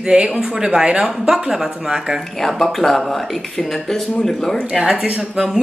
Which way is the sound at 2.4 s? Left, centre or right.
Centre.